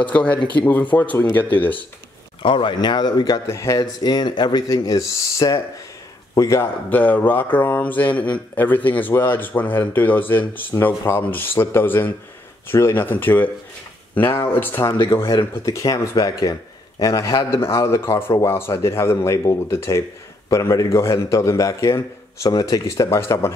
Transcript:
Let's go ahead and keep moving forward so we can get through this. All right, now that we got the heads in, everything is set. We got the rocker arms in and everything as well. I just went ahead and threw those in. It's no problem, just slip those in. It's really nothing to it. Now it's time to go ahead and put the cams back in. And I had them out of the car for a while, so I did have them labeled with the tape. But I'm ready to go ahead and throw them back in. So I'm going to take you step by step on